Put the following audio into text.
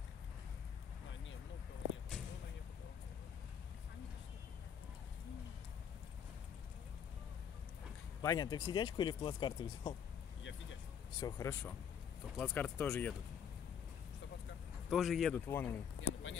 А, не, много кого нет. Зона нету кого. Ваня, ты в сидячку или в плацкарты взял? Я в сидячку. Все, хорошо. То плацкарты тоже едут. Что плацкарты? Тоже едут, вон они. Не, ну понятно.